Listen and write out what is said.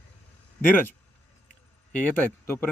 धीरज, हे येत आहेत तोपर्यंत.